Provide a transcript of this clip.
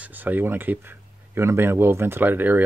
So you want to be in a well ventilated area.